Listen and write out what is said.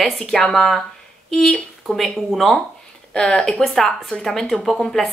Si chiama I come 1, e questa solitamente è un po' complessa.